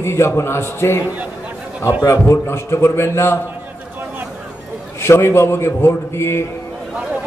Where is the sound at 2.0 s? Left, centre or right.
Left.